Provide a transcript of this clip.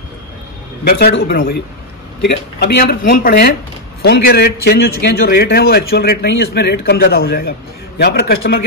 Website open हो गई, ठीक है। अभी यहाँ पर फ़ोन पड़े हैं, फ़ोन के रेट चेंज हो चुके हैं। जो रेट है वो एक्चुअल रेट नहीं है, इसमें रेट कम ज़्यादा हो जाएगा। यहाँ पर कस्टमर।